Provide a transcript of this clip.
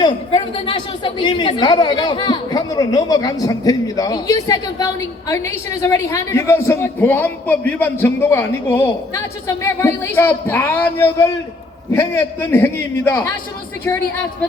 In front of the National Assembly 이미 because if we do 나라가 not have 북한으로 넘어간 상태입니다. a U second founding, our nation is already handed over 이것은 보안법 위반 정도가 아니고 not just a mere violation 국가 of the 반역을 행했던 행위입니다. National Security Act, but